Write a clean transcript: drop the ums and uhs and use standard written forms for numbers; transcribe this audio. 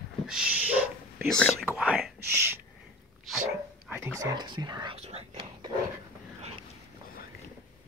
Shh. Be really quiet. Shh. I think Santa's in our house right now. Come here.